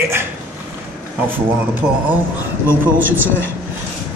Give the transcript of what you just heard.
Out for one of the porthole, loophole, should say.